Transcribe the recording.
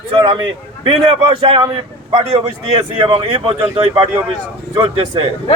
আমি বিনা পয়সায় আমি পার্টি অফিস দিয়েছি এবং এই পর্যন্ত এই পার্টি অফিস চলতেছে।